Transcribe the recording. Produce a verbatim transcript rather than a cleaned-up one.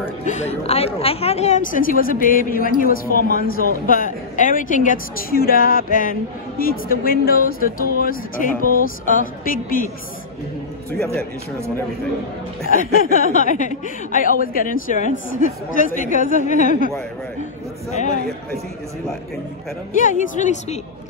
I, I had him since he was a baby, when he was four months old, but everything gets chewed up and he eats the windows, the doors, the tables, uh, big beaks. Mm-hmm. So you have to have insurance on everything. I, I always get insurance just because of him. Right, right. What's up, Yeah. buddy? Is he, is he like, can you pet him? Yeah, he's really sweet.